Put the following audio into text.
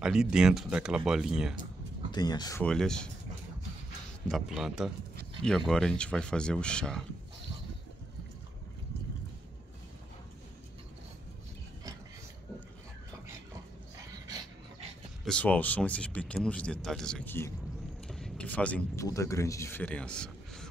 Ali dentro daquela bolinha tem as folhas da planta e agora a gente vai fazer o chá. Pessoal, são esses pequenos detalhes aqui que fazem toda a grande diferença.